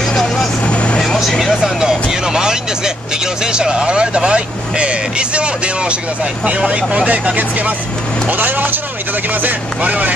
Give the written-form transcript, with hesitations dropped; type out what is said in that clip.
があります。もし皆さんの家の周りにですね、敵の戦車が現れた場合、いつでも電話をしてください。電話一本で駆けつけます。お代はもちろんいただきません。我々。